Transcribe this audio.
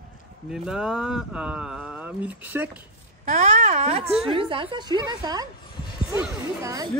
Nena milkshake. Ah, tsy jus zany sa jus ve zany? Tsy jus zany.